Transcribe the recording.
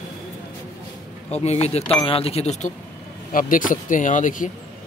अब मैं भी देखता हूँ। यहाँ देखिए दोस्तों, आप देख सकते हैं, यहाँ देखिए।